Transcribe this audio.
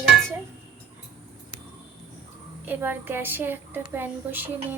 গেছে। এবার গ্যাসে একটা প্যান বসিয়ে নিয়ে।